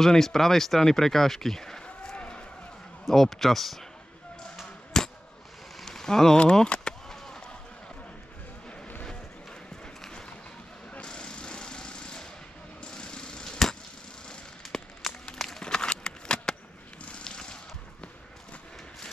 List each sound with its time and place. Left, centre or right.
0.0 s speech: centre
2.1 s run: centre
3.1 s a man's voice: centre
4.6 s a sound: centre
6.5 s vehicle: centre
11.1 s lawn mower: centre
12.8 s a sound: centre